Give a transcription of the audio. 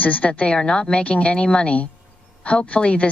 Is that they are not making any money. Hopefully this